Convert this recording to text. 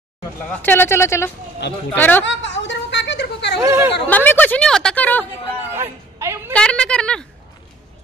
चलो चलो चलो करो। उधर वो काका, उधर को करो, उधर को करो। मम्मी कुछ नहीं होता, करो, करना करना।